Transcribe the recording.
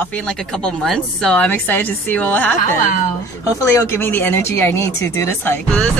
In like a couple months, so I'm excited to see what will happen. Wow. Hopefully it'll give me the energy I need to do this hike. So this